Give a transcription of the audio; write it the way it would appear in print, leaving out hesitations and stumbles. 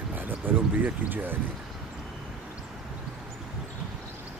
على بالهم بيا كي جا عليك.